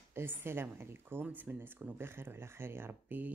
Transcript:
السلام عليكم، نتمنى تكونوا بخير وعلى خير يا ربي.